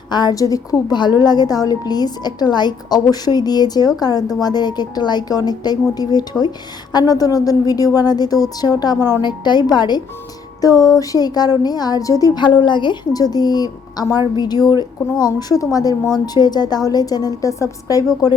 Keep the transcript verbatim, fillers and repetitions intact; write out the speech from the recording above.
আর যদি খুব ভালো লাগে তাহলে প্লিজ একটা লাইক অবশ্যই দিয়ে যেও, কারণ তোমাদের এক একটা লাইকে অনেকটাই মোটিভেট হই আর নতুন নতুন ভিডিও বানাতে তো উৎসাহটা আমার অনেকটাই বাড়ে, তো সেই কারণে। আর যদি ভালো লাগে, যদি আমার ভিডিওর কোনো অংশ তোমাদের মন ছুঁয়ে যায় তাহলে চ্যানেলটা সাবস্ক্রাইবও করে।